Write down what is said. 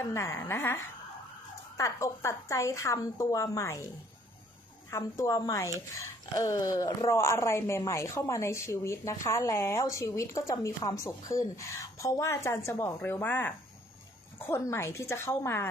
หนานะคะ ตัดอกตัดใจทำตัวใหม่ ทำตัวใหม่ รออะไรใหม่ ๆ เข้ามาในชีวิตนะคะ แล้วชีวิตก็จะมีความสุขขึ้น เพราะว่าอาจารย์จะบอกเลยว่า คนใหม่ที่จะเข้ามา